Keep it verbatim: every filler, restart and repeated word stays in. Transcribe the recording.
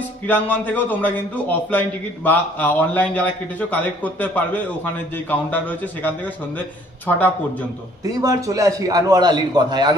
ক্রীড়াঙ্গন থেকেও তোমরা কিন্তু অফলাইন টিকিট বা অনলাইন যারা কেটেছো কালেক্ট করতে পারবে, ওখানে যে কাউন্টার রয়েছে সেখান থেকে সন্ধ্যে ছটা পর্যন্ত। তো এইবার চলে আসি আনোয়ার আলীর কথায়।